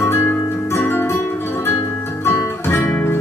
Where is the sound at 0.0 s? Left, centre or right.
Left.